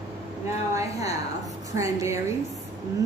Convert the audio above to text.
Now I have cranberries.